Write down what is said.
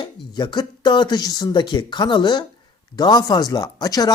Yakıt dağıtıcısındaki kanalı daha fazla açarak.